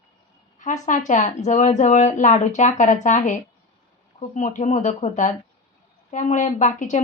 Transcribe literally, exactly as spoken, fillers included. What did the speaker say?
हा साचा जवळजवळ लाडूच्या आकाराचा आहे. खूप मोठे मोदक होतात, त्यामुळे बाकीचे.